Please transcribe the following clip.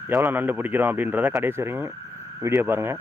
எவ்வளோ நண்டு பிடிக்கிறோம் அப்படின்றத கடைசி வரையும் வீடியோ பாருங்கள்.